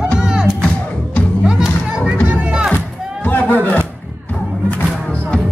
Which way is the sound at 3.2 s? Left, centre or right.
Left.